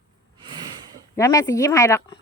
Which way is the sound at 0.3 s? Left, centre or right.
Centre.